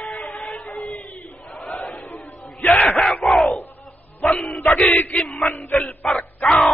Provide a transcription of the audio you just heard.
ये है वो बंदगी की मंजिल पर।